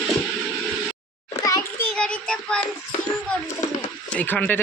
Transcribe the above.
পাল্টি গাড়িতে পাঞ্চিং করে দেবো। এইখানটাতে।